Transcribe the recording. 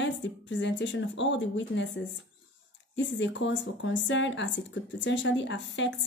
The presentation of all the witnesses. This is a cause for concern as it could potentially affect